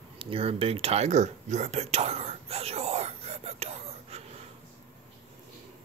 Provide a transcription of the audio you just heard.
You're a big tiger. You're a big tiger. Yes, you are. You're a big tiger.